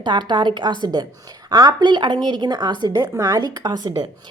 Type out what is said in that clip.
Tartaric acid. ആപ്പിളിൽ അടങ്ങിയിരിക്കുന്ന acid malic acid.